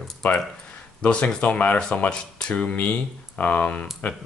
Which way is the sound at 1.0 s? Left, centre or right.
Left.